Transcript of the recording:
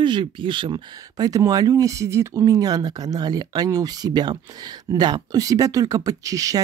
Же пишем. Поэтому Алюня сидит у меня на канале, а не у себя. Да, у себя только подчищает.